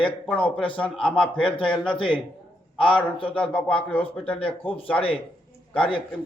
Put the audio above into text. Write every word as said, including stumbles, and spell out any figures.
એક પણ ઓપરેશન આમાં ફેલ થયેલ નથી. આ રણછોડદાસ બાપુ આંખની હોસ્પિટલની ખૂબ સારી કાર્ય.